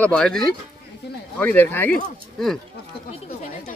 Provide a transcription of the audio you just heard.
भयो दिदी, अघि धेरै खाएँ कि।